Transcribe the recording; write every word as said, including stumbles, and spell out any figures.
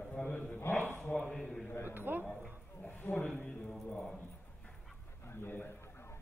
La fameuse grande soirée de l'élevage Trop. La folle nuit de l'Arabie. Hier.